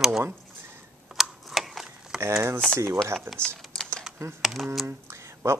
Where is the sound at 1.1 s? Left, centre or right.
Centre.